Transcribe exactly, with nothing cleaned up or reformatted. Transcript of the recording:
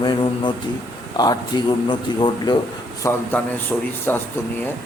উন্নতি, আর্থিক উন্নতি ঘটলেও সন্তানের শরীর স্বাস্থ্য নিয়ে।